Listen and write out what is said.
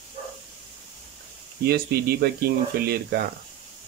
USB debugging சொல்லியிருக்கா.